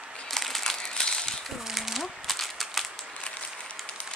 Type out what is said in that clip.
Okay, so.